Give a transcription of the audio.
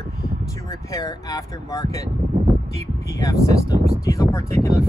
To repair aftermarket DPF systems, diesel particulate.